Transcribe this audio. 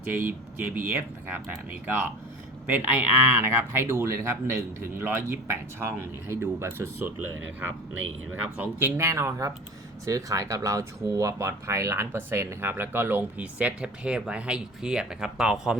JBF นะครับแต่อันนี้ก็เป็น IR นะครับให้ดูเลยนะครับ1ถึง128 ช่องนี่ให้ดูแบบสุดๆเลยนะครับนี่เห็นไหมครับของจริงแน่นอนครับ ซื้อขายกับเราชัวร์ปลอดภัย1,000,000%นะครับแล้วก็ลง preset เทพๆไว้ให้อีกเพียบนะครับต่อคอม